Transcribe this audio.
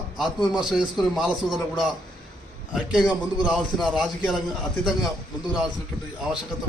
ఆత్మవిమర్శ చేసుకుని మాల సోదరులు కూడా ఐక్యంగా ముందుకు రావాల్సిన, రాజకీయాలకు అతీతంగా ముందుకు రావాల్సినటువంటి ఆవశ్యకత.